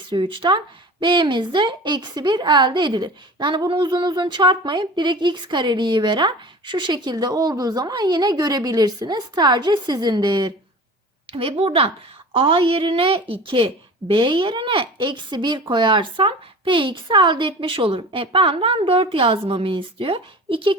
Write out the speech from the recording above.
3'ten B'miz de eksi 1 elde edilir. Yani bunu uzun uzun çarpmayıp direkt x kareliği veren şu şekilde olduğu zaman yine görebilirsiniz. Tercih sizindir. Ve buradan A yerine 2, B yerine eksi 1 koyarsam Px'i elde etmiş olurum. Benden 4 yazmamı istiyor. 2.